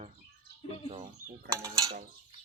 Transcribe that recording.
02 ไข่ไดโนเสาร์